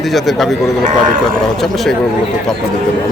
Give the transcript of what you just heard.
জাতের গাভী গরুগুলো প্রায় বিক্রয় করা হচ্ছে, আমরা সেই গরুগুলো তথ্য আপনাদের দেবো।